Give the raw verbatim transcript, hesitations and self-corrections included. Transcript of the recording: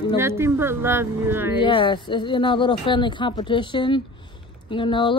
You know, Nothing but love, you guys. Yes, it's, you know, a little friendly competition. You know,